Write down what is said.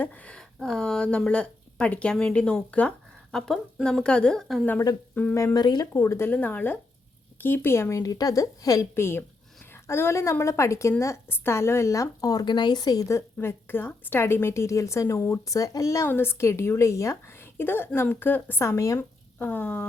നമ്മൾ പഠിക്കാൻ വേണ്ടി നോക്കുക. അപ്പം നമുക്കത് നമ്മുടെ മെമ്മറിയിൽ കൂടുതൽ നാൾ കീപ്പ് ചെയ്യാൻ വേണ്ടിയിട്ട് അത് ഹെൽപ്പ് ചെയ്യും. അതുപോലെ നമ്മൾ പഠിക്കുന്ന സ്ഥലമെല്ലാം ഓർഗനൈസ് ചെയ്ത് വെക്കുക. Study materials, notes എല്ലാം ഒന്ന് സ്കെഡ്യൂൾ ചെയ്യുക. ഇത് നമുക്ക് സമയം